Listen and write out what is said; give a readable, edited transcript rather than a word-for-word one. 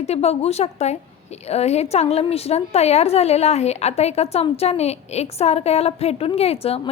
इथे बघू शकताय, हे चांगलं मिश्रण तयार झालेलं आहे. आता एका चमच्याने एकसारखं याला फेटून घ्यायचं.